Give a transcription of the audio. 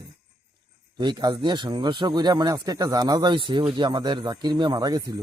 তো এই কাজ নিয়ে সংঘর্ষ কইরা মানে আজকে একটা জানাজা হয়েছে, ওই যে আমাদের জাকির মিয়া মারা গেছিল।